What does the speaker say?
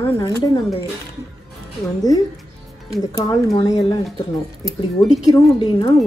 நண்டை நம்ம வந்து இந்த கால் முனையெல்லாம் எடுத்துடணும். இப்படி ஒடிக்கிறோம் அப்படின்னா.